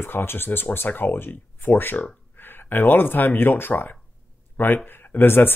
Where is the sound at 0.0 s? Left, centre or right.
Left.